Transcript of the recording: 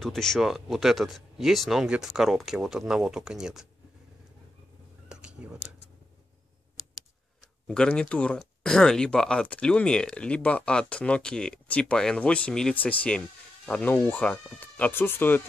Тут еще вот этот есть, но он где-то в коробке. Вот одного только нет. Такие вот. Гарнитура либо от Lumia, либо от Nokia типа N8 или C7. Одно ухо отсутствует.